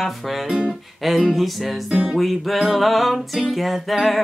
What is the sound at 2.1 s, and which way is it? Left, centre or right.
Music, centre.